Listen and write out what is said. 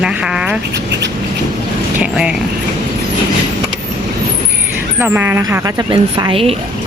นะคะ แข็งแรง ต่อมานะคะก็จะเป็นไซส์